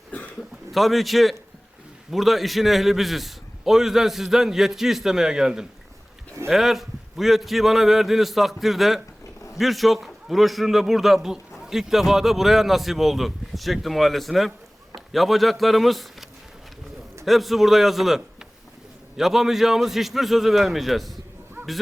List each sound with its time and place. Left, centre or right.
0.1 s a sound: left
0.7 s a man's voice: centre
17.2 s a man's voice: centre